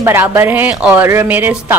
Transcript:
बराबर हैं और मेरे।